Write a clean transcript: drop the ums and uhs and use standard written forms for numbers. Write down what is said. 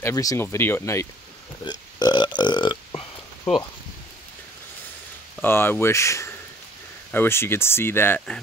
Every single video at night. Oh, I wish you could see that.